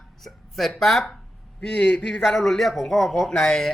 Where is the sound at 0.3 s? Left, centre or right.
Centre.